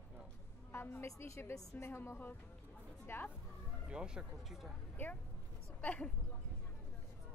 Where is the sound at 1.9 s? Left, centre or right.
Left.